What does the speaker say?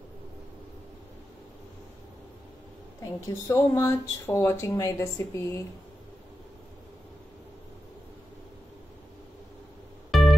Thank you so much for watching my recipe.